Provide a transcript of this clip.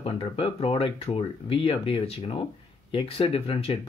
பண்ணுறப்ப product rule, we அப்படியே வச்சுக்கணும். எக்ஸை டிஃப்ரென்ஷியேட்.